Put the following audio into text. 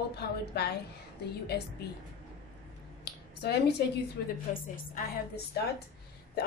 All powered by the USB. So let me take you through the process. I have the start, the